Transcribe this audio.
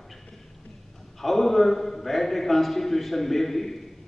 However bad a constitution may be,